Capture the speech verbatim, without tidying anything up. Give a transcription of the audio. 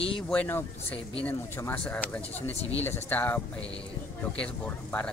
Y bueno, se vienen mucho más organizaciones civiles, está eh, lo que es Barra.